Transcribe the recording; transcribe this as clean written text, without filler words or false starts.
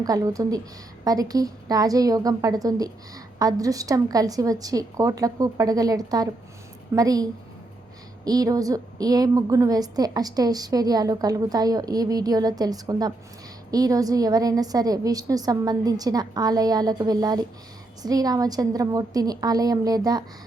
కలుగుతుంది. వారికి రాజయోగం పడుతుంది. అదృష్టం కలిసి వచ్చి కోట్లకు పడగలెడతారు. మరి ఈరోజు ఏ ముగ్గును వేస్తే అష్టైశ్వర్యాలు కలుగుతాయో ఈ వీడియోలో తెలుసుకుందాం. ఈరోజు ఎవరైనా సరే విష్ణు సంబంధించిన ఆలయాలకు వెళ్ళాలి. శ్రీరామచంద్రమూర్తిని ఆలయం లేదా